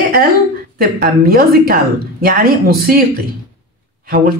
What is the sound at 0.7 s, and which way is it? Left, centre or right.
A woman's voice, right.